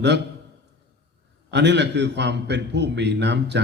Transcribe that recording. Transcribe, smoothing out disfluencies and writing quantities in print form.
นึก อันนี้แหละคือความเป็นผู้มีน้ำใจ